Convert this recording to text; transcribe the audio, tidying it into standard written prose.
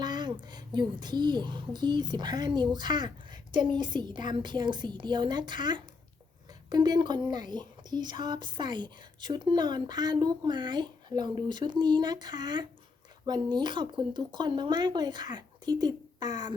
ล่างอยู่ที่ 25 นิ้วค่ะ จะมีสีดำเพียงสีเดียวนะคะ เพื่อนๆคนไหนที่ชอบใส่ชุดนอนผ้าลูกไม้ ลองดูชุดนี้นะคะ วันนี้ขอบคุณทุกคนมากๆเลยค่ะ ที่ติดตาม